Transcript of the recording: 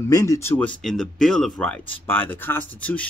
Amended to us in the Bill of Rights by the Constitution.